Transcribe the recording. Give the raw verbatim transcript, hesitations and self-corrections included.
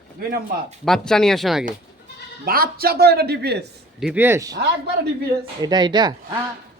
দুই নাম্বার। বাচ্চা নিয়ে আসেন আগে। বাচ্চা তো এটা ডিপিএস। ডিপিএস। একবারে ডিপিএস। এটা এটা হ্যাঁ।